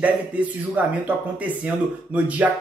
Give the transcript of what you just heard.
Deve ter esse julgamento acontecendo no dia